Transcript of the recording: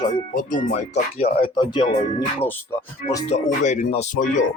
Подумай, как я это делаю, не просто, просто уверенно свое.